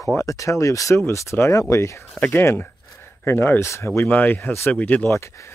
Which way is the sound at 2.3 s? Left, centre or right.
Left.